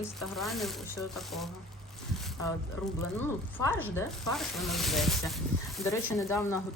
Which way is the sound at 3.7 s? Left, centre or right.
Centre.